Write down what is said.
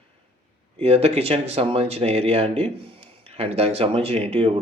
ఇదంతా కిచెన్కి సంబంధించిన ఏరియా అండి. అండ్ దానికి సంబంధించిన ఇంటీరియర్.